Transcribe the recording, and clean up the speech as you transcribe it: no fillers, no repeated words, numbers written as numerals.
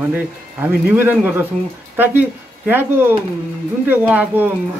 भन्दै हामी निवेदन गर्दछौँ, ताकि त्यहाँको जुन चाहिँ उहाँको।